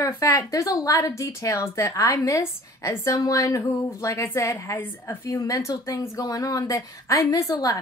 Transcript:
Of fact, there's a lot of details that I miss as someone who, like I said, has a few mental things going on that I miss a lot.